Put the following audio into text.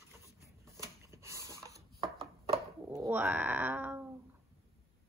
Wow.